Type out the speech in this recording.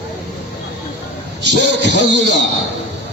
Sheikh Hasina.